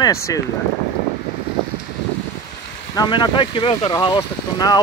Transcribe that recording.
Mene sillä. Nämä on meinaa kaikki velkaraha ostettu nämä.